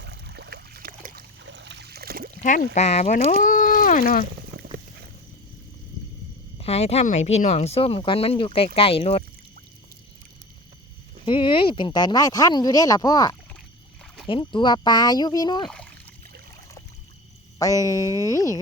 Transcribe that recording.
ทันปลาบ่เนาะเนาะ ถ่ายทำให้พี่น้องส้มก่อนมันอยู่ใกล้ๆรถ เฮ้ยเป็นตาไว้ท่านอยู่เด้ล่ะพ่อ เห็นตัวปลาอยู่พี่น้อง ไป